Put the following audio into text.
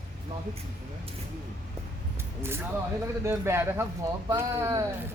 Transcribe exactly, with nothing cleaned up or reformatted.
รอพี่จีบนะ เอาล่ะนี่เราก็จะเดินแบบนะครับผมไป